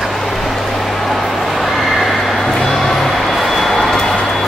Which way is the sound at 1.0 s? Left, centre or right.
Centre.